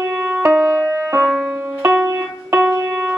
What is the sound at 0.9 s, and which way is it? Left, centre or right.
Music, right.